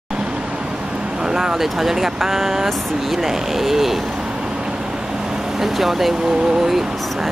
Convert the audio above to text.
好啦，我哋坐咗呢架巴士嚟，跟住我哋會上。